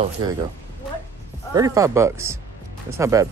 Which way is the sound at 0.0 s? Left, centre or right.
Centre.